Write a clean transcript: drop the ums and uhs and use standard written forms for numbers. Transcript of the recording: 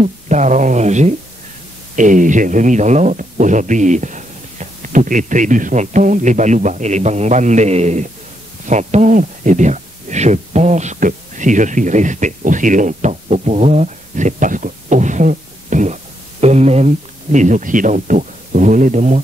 Arrangé et j'ai remis dans l'ordre. Aujourd'hui, toutes les tribus s'entendent, les Baluba et les Bangbande s'entendent. Eh bien, je pense que si je suis resté aussi longtemps au pouvoir, c'est parce qu'au fond de moi, eux-mêmes, les Occidentaux, voulaient de moi.